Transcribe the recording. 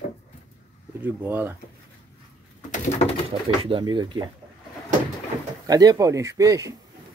Show de bola. Está o peixe do amigo aqui. Cadê, Paulinho? Os peixes?